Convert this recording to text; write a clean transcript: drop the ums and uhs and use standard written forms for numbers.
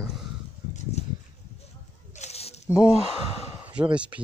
Bon, je respire.